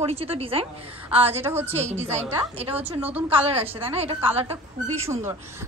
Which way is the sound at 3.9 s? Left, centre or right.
Centre.